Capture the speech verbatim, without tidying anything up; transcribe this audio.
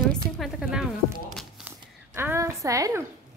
um e cinquenta cada um. Ah, sério?